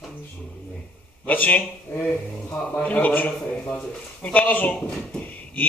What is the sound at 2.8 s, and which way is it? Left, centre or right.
A man's voice, left.